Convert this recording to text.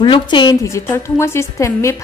블록체인 디지털 통화 시스템 및